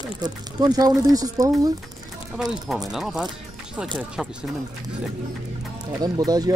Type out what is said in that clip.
Do you want to try one of these as well, Lou? I've had these before, mate. They're not bad. Just like a chocolate cinnamon stick. Right then, well there's your